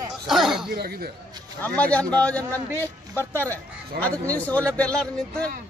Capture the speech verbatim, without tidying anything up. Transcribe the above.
ಅಮ್ಮಜಾನ್ ಬಾವಜಾನ್ ನಂಬಿ ಬರ್ತಾರೆ. ಅದಕ್ಕೆ ನೀವು ಸೌಲಭ್ಯ ಎಲ್ಲಾರು ನಿಂತು.